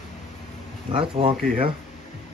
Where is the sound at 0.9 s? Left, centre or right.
Centre.